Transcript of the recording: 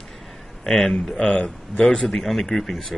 And those are the only groupings.